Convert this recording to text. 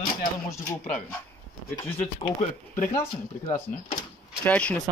Няма да може да го оправим. Ето виждате колко е прекрасен, прекрасен е. Чай, че не съм.